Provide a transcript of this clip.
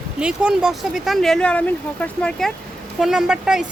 Likon Bastrabitan, railway Alamin hawkers market. Phone নাম্বারটা।